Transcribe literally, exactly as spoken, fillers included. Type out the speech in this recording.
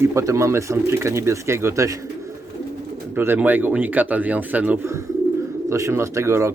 I potem mamy samczyka niebieskiego też, tutaj mojego unikata z Jansenów z osiemnastego roku.